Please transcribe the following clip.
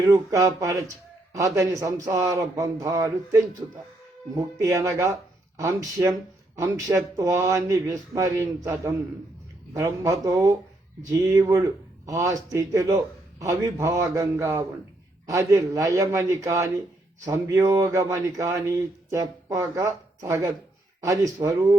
ఎరుకపరచి అతని సంసార బంధాలు తెంచుతా. ముక్తి అనగా అంశత్వాన్ని విస్మరించటం. బ్రహ్మతో జీవుడు ఆ స్థితిలో అవిభాగంగా ఉండి అది లయమని కాని సంయోగమని కానీ చెప్పక తగదు. అది.